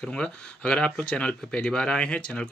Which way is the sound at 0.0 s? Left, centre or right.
Centre.